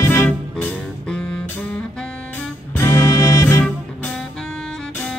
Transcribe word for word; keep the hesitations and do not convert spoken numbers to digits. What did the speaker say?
(no speech)